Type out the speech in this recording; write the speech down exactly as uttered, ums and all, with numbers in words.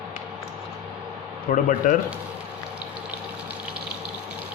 थोडं बटर.